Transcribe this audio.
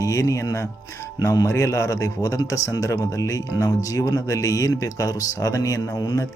ಏಣಿಯನ್ನು ನಾವು ಮರೆಯಲಾರದೆ ಹೋದಂಥ ಸಂದರ್ಭದಲ್ಲಿ ನಾವು ಜೀವನದಲ್ಲಿ ಏನು ಬೇಕಾದರೂ ಸಾಧನೆಯನ್ನು ಉನ್ನತಿ.